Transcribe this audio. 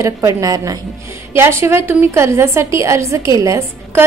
फरक पडणार नाही. याशिवाय तुम्ही कर्जासाठी अर्ज केल्यास.